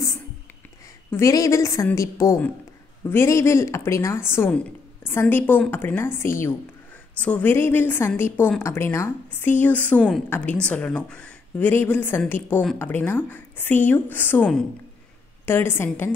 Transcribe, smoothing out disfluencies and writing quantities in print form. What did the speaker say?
விரைவில் சந்திப்போம். விரைவில் அப்படின்னா சூன், சந்திப்போம் அப்படின்னா see you. So விரைவில் சந்திப்போம் அப்படின்னா see you soon அப்படின்னு சொல்லணும். விரைவில் சந்திப்போம் அப்படின்னா see you soon. Third sentence.